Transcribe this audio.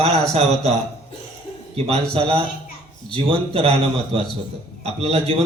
काळ असा होता की माणसाला जिवंत राहणं महत्त्वाचं होतं. आपल्याला जिवंत.